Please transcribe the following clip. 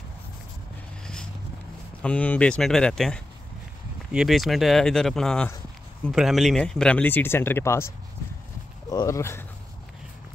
हम बेसमेंट में रहते हैं। ये बेसमेंट है इधर अपना ब्रैमली में, Bramley city centre के पास। और।